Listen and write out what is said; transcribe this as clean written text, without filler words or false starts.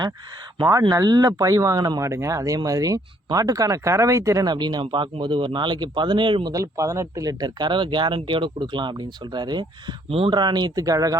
மாடு நல்ல பை வாங்கின மாடுங்க. அதே மாதிரி மாட்டுக்கான கறவை திறன் அப்படின்னு நம்ம பார்க்கும்போது ஒரு நாளைக்கு 17 முதல் 18 லிட்டர் கறவை கேரண்டியோடு கொடுக்கலாம் அப்படின்னு சொல்கிறாரு. மூன்றாணியத்துக்கு அழகாக.